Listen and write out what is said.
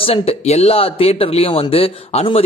எல்லா தியேட்டர்லயும் வந்து அனுமதி.